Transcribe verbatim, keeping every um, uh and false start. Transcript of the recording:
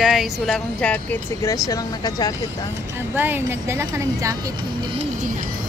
Guys, wala akong jacket. Si Gracia lang naka-jacket ah. Abay, nagdala ka ng jacket, hindi mo dinala.